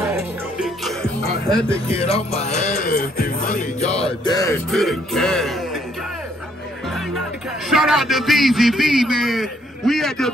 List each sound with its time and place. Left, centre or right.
0.0 s music: centre
1.9 s music: left
4.2 s music: centre
4.6 s speech: centre
7.7 s a man's voice: centre